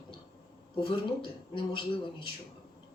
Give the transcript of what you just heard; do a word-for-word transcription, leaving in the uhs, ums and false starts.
Повернути неможливо нічого.